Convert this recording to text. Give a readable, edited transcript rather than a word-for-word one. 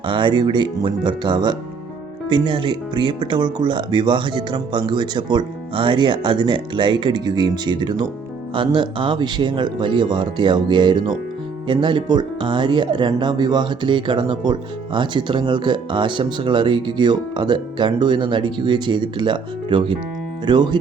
ആര്യയുടെ മുൻ ഭർത്താവ്. പിന്നാലെ പ്രിയപ്പെട്ടവൾക്കുള്ള വിവാഹ ചിത്രം പങ്കുവച്ചപ്പോൾ ആര്യ അതിന് ലൈക്കടിക്കുകയും ചെയ്തിരുന്നു. അന്ന് ആ വിഷയങ്ങൾ വലിയ വാർത്തയാവുകയായിരുന്നു. എന്നാലിപ്പോൾ ആര്യ രണ്ടാം വിവാഹത്തിലേക്ക് കടന്നപ്പോൾ ആ ചിത്രങ്ങൾക്ക് ആശംസകൾ അറിയിക്കുകയോ അത് കണ്ടു എന്ന് നടിക്കുകയോ ചെയ്തിട്ടില്ല രോഹിത്.